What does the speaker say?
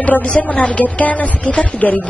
Produsen menargetkan sekitar 3.000